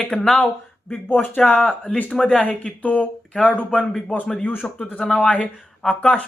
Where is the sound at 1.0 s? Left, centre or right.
Left.